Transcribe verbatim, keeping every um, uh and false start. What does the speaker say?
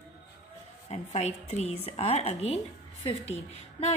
And five threes are again fifteen. Now